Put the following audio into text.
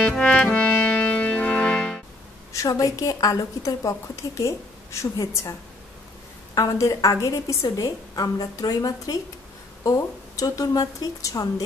সবাইকে আলোকিতার পক্ষ থেকে শুভেচ্ছা। আমাদের আগের এপিসোডে আমরা ত্রৈমাত্রিক ও চতুর্মাত্রিক ছন্দে।